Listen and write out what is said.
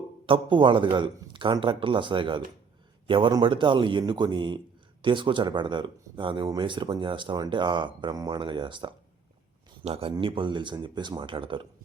తప్పు వాళ్ళది కాదు, కాంట్రాక్టర్లు అసలే కాదు. ఎవరిని పడితే వాళ్ళని ఎన్నుకొని తీసుకొచ్చి ఆడ పెడతారు. నువ్వు మేస్త్రి పని చేస్తావంటే బ్రహ్మాండంగా చేస్తా, నాకు అన్ని పనులు తెలుసు అని చెప్పేసి మాట్లాడతారు.